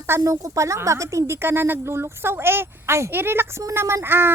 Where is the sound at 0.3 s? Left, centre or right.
Right.